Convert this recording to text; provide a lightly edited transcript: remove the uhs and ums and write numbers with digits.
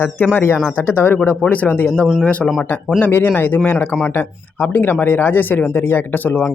சத்தியமாக ரியா, நான் தட்டு தவறி கூட போலீஸில் வந்து எந்த உண்மையுமே சொல்ல மாட்டேன். உன்னை மீறி நான் எதுவுமே நடக்க மாட்டேன் அப்படிங்கிற மாதிரி ராஜேஸ்வரி வந்து ரியா கிட்ட சொல்லுவாங்க.